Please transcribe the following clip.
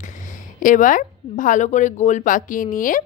এবার ভালো করে গোল পাকিয়ে নিয়ে।